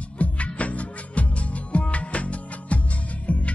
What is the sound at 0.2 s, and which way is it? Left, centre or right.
Music, left.